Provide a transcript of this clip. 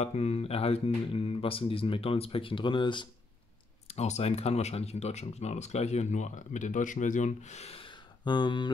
Erhalten, was in diesem McDonald's-Päckchen drin ist. Auch sein kann, wahrscheinlich in Deutschland genau das gleiche, nur mit den deutschen Versionen.